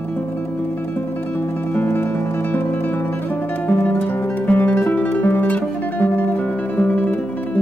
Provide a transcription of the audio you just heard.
(no speech)